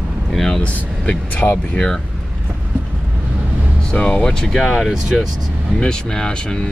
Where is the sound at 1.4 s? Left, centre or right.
Left.